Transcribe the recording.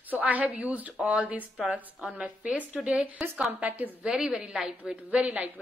So I have used all these products on my face today. This compact is very, very lightweight, very lightweight.